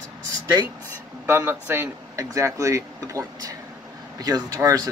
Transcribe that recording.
state, but I'm not saying exactly the point, because the TARDIS